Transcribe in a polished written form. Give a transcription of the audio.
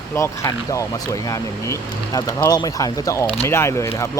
ลอกทันจะออกมาสวยงามอย่างนี้นะครับแต่ถ้าลอกไม่ทันก็จะออกไม่ได้เลยนะครับ